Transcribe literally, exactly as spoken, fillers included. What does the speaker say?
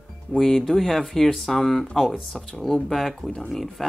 We do have here some, oh, it's software loopback, we don't need that.